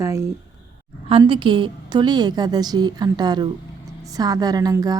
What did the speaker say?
అందుకే తొలి ఏకాదశి అంటారు. సాధారణంగా.